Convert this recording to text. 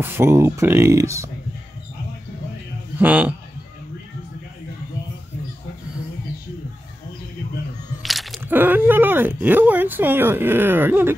Food, please. Huh? You got a lot of earwax in your ear. You need to